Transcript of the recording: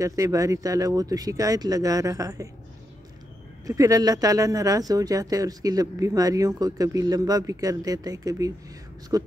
करते, बारी ताला वो तो शिकायत लगा रहा है। तो फिर अल्लाह ताला नाराज़ हो जाता है और उसकी बीमारियों को कभी लंबा भी कर देता है, कभी उसको।